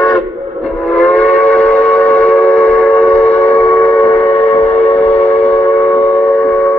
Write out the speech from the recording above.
(no speech)